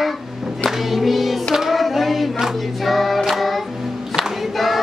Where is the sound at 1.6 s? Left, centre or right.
Centre.